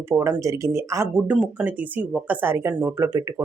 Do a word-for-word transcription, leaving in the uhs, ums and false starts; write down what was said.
పోవడం జరిగింది. ఆ గుడ్డు ముక్కను తీసి ఒక్కసారిగా నోట్లో పెట్టుకో.